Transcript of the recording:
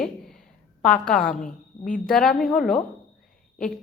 পাকা আমি। বিদ্যারামই হলো।